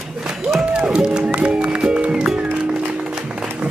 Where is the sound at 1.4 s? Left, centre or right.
Right.